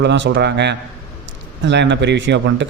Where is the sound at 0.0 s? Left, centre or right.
Right.